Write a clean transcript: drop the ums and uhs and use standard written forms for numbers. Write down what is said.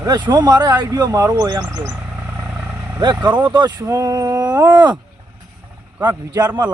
હવે શું મારે આઈડિયો મારવો એમ કેવું? હવે કરો તો શું? કાંક વિચારમાં.